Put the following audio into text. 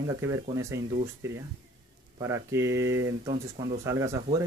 Tenga que ver con esa industria, para que entonces cuando salgas afuera.